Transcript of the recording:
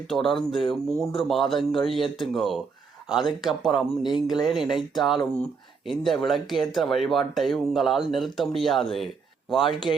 தொடர்ந்து 3 மாதங்கள் ஏத்துங்கோ. அதுக்கப்புறம் நீங்களே நினைத்தாலும் இந்த விளக்கேற்ற வழிபாட்டை உங்களால் நிறுத்த முடியாது. வாழ்க்கை.